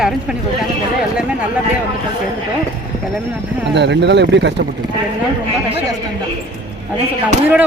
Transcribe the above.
Arrange பண்ணி கொடுத்தாங்க தெரியல. எல்லாமே நல்லபடியாக வந்துட்டோம், சேர்ந்துட்டோம். எல்லாமே நல்லா. அந்த 2 நாள் எப்படி கஷ்டப்பட்டு? 2 நாள் ரொம்ப கஷ்டம் தான். அதான் சொல்ல, நான் உயிரோட.